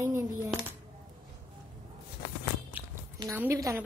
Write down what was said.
ने दिया है, नाम भी बताना।